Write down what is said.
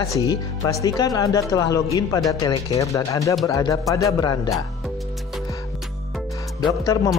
Pastikan Anda telah login pada Telecare dan Anda berada pada beranda. Dokter.